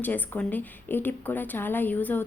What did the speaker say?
చేసుకోండి. ఈ టిప్ కూడా చాలా యూజ్ అవుతుంది.